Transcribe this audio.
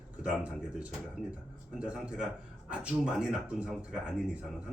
그 다음 단계들 저희가 합니다. 환자 상태가 아주 많이 나쁜 상태가 아닌 이상은.